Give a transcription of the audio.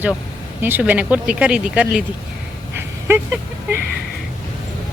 જો, નિશુબેને કુર્તી ખરીદી કરી લીધી.